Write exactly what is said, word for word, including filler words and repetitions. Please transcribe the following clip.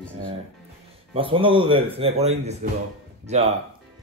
えー、まあそんなことでですね、これはいいんですけど、じゃあ。